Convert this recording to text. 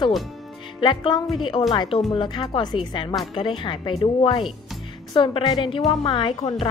สุด และกล้องวิดีโอหลายตัวมูลค่ากว่า 400,000 บาทก็ได้หายไปด้วย ส่วนประเด็นที่ว่าไม้คน